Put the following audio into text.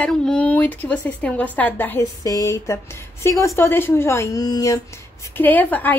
Espero muito que vocês tenham gostado da receita. Se gostou, deixa um joinha. Escreva aí.